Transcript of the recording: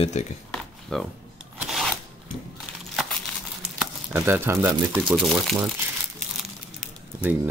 Mythic, though. At that time, that mythic wasn't worth much. I think.